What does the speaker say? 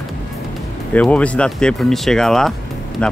Eu vou ver se dá tempo para me chegar lá na